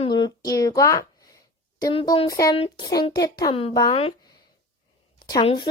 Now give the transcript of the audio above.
물길과 뜬봉샘 생태탐방, 장수.